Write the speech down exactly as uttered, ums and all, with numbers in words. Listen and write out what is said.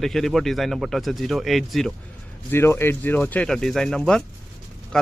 দেখিয়ে দিব। ডিজাইন নাম্বারটা হচ্ছে zero eight zero, zero eight zero হচ্ছে এটা ডিজাইন নাম্বার।